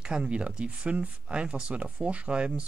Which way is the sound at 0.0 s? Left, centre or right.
Centre.